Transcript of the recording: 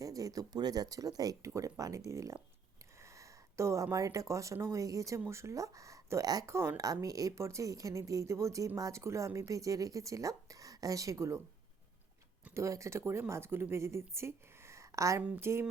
যেহেতু পুড়ে যাচ্ছিলো তাই একটু করে পানি দিয়ে দিলাম। তো আমার এটা কষানো হয়ে গিয়েছে মশলা। তো এখন আমি এই পর্যায়ে এখানে দিয়ে দেবো যে মাছগুলো আমি ভেজে রেখেছিলাম সেগুলো। তো একটা করে মাছগুলো ভেজে দিচ্ছি। আর যেই